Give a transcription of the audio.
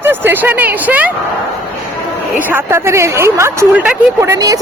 স্টেশনে এসে এই সাত তাড়াতাড়ি এই মা চুলটা কি করে নিয়েছে।